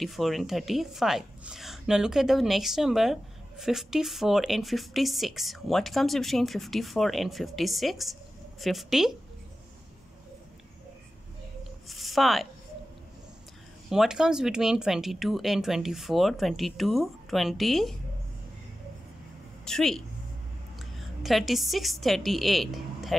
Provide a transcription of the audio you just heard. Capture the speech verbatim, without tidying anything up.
Thirty-four and thirty-five. Now look at the next number, fifty-four and fifty-six. What comes between fifty-four and fifty-six? fifty-five. What comes between twenty-two and twenty-four? twenty-two, twenty-three. thirty-six, thirty-eight.